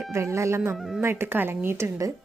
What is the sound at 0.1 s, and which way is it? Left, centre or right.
Speech, right.